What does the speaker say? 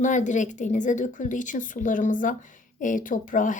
Bunlar direkt denize döküldüğü için sularımıza, toprağa,